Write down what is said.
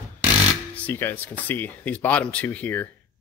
So you guys can see these bottom two here.